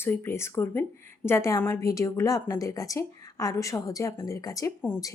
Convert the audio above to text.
Press করবেন, যাতে আমার ভিডিওগুলো আপনাদের কাছে আরও সহজে আপনাদের কাছে পৌঁছে।